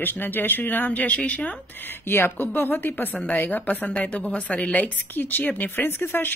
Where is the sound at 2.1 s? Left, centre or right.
Left.